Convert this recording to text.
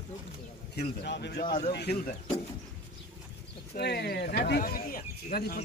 کھلدے، یاد ہے، کھلدے۔